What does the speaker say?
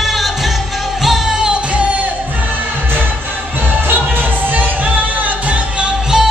I got my focus. Come on, say I got my